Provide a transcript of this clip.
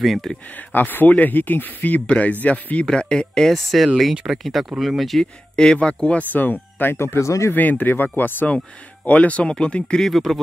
Ventre. A folha é rica em fibras e a fibra é excelente para quem está com problema de evacuação, tá? Então, prisão de ventre, evacuação, olha só, uma planta incrível para